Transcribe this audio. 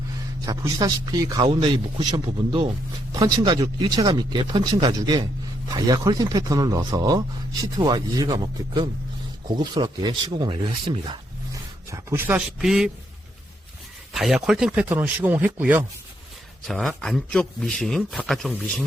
자, 보시다시피 가운데 이 목쿠션 부분도 펀칭 가죽, 일체감 있게 펀칭 가죽에 다이아 퀄팅 패턴을 넣어서 시트와 이질감 없게끔 고급스럽게 시공을 완료했습니다. 자, 보시다시피 다이아 퀄팅 패턴을 시공을 했고요. 자, 안쪽 미싱, 바깥쪽 미싱.